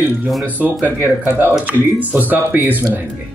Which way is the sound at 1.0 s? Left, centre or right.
Right.